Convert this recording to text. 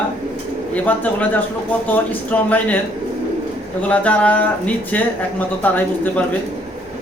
এই বাচ্চাগুলো যে আসলে কত স্ট্রং লাইনের, এগুলা যারা নিচ্ছে একমাত্র তারাই বুঝতে পারবে।